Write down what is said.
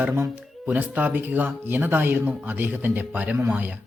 ധർമ്മം പുനഃസ്ഥാപിക്കുക എന്നതായിരുന്നു അദ്ദേഹത്തിന്റെ പരമമായ